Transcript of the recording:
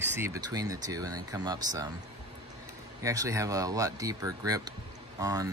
See between the two and then come up some. You actually have a lot deeper grip on